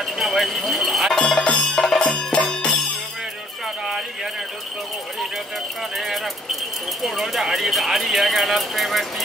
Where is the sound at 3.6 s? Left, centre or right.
Centre.